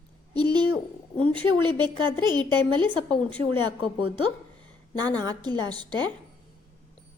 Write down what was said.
ಇಲ್ಲಿ ಹುಣಸೆ ಹುಳಿ ಬೇಕಾದರೆ ಈ ಟೈಮಲ್ಲಿ ಸ್ವಲ್ಪ ಹುಣಸೆ ಹುಳಿ ಹಾಕ್ಕೋಬೋದು, ನಾನು ಹಾಕಿಲ್ಲ ಅಷ್ಟೇ.